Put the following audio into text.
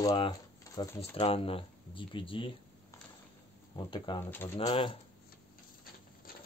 Как ни странно, DPD. Вот такая накладная.